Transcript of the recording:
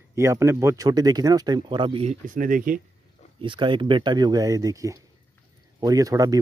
ये आपने बहुत छोटी देखी थी ना उस टाइम, और अब इसने देखिए इसका एक बेटा भी हो गया है, ये देखिए। और ये थोड़ा।